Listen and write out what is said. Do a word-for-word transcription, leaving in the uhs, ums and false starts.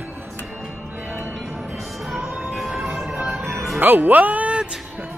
Oh, what?